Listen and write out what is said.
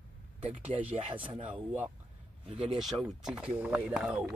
قلت لها جي حسن هو، قال لي شاودتي؟ قلت له والله الا هو.